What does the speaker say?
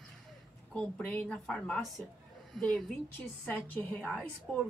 Comprei na farmácia de R$ 27 por